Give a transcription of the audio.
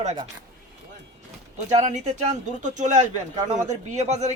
টাকা। তো যারা নিতে চান দ্রুত চলে আসবেন, কারণ আমাদের বিয়ে বাজারে।